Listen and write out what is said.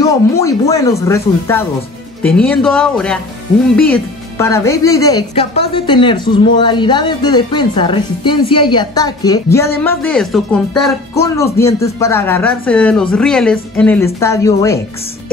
Dio muy buenos resultados, teniendo ahora un beat para Beyblade X capaz de tener sus modalidades de defensa, resistencia y ataque, y además de esto contar con los dientes para agarrarse de los rieles en el estadio X.